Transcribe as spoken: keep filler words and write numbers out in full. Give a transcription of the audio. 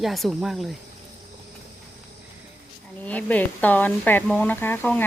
หญ้าสูงมากเลย อันนี้เบรกตอนแปดโมงนะคะ เข้างาน